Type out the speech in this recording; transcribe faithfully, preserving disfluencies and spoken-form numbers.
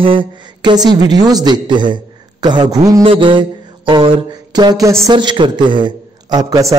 हैं, कैसी वीडियोस देखते हैं, कहाँ घूमने गए और क्या क्या सर्च करते हैं। आपका।